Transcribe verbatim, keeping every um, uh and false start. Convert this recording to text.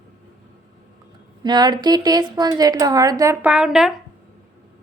ને અડધી ટીસ્પૂન જેટલો હળદર પાવડર.